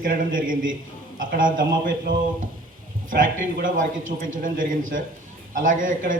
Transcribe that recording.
తీసుకెళ్ళడం జరిగింది. అక్కడ దమ్మపేటలో ఫ్యాక్టరీని కూడా వారికి చూపించడం జరిగింది సార్. అలాగే ఇక్కడ.